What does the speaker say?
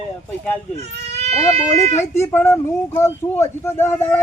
પૈસા આલી દે. અરે બોલી થઈ હતી, પણ હું કહું છું હજી તો 10 દાડા.